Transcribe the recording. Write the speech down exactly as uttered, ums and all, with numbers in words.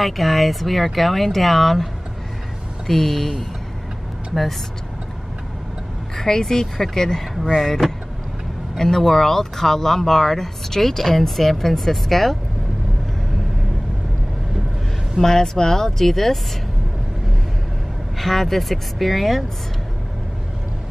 All right, guys, we are going down the most crazy crooked road in the world called Lombard Street in San Francisco. Might as well do this, have this experience.